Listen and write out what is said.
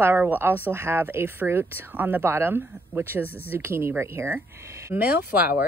Flower will also have a fruit on the bottom, which is zucchini right here. Male flower.